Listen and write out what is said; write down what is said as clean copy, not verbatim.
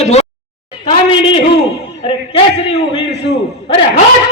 કામિની હું, અરે કેસરી હું, વીર છું, અરે હટ.